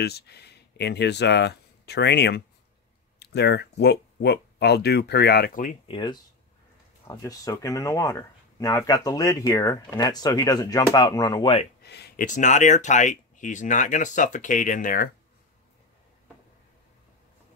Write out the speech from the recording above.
In his terrarium there, what I'll do periodically is I'll just soak him in the water. Now I've got the lid here, and that's so he doesn't jump out and run away. It's not airtight. He's not going to suffocate in there.